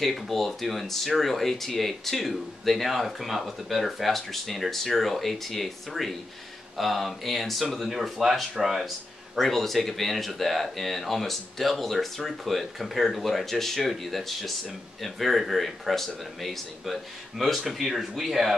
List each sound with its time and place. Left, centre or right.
0.0 s speech: centre